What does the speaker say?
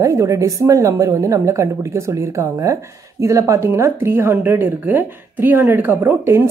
இதோட decimal number வந்து நம்மளை கண்டுபிடிக்க சொல்லியிருக்காங்க. இதில் பார்த்தீங்கன்னா 300 இருக்குது. 300க்கு அப்புறம் 10.